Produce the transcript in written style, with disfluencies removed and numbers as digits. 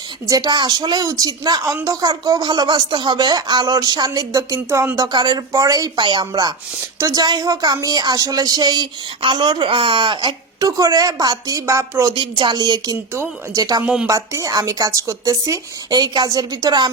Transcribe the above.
যেটা আসলে উচিত না। অন্ধকারকেও ভালোবাসতে হবে, আলোর সান্নিধ্য কিন্তু অন্ধকারের পরেই পাই আমরা। তো যাই হোক, আমি আসলে সেই আলোর একটু করে বাতি বা প্রদীপ জ্বালিয়ে কিন্তু, যেটা মোমবাতি, আমি কাজ করতেছি। এই কাজের ভিতরে।